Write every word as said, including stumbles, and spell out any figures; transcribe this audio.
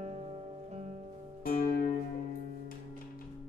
(no speech)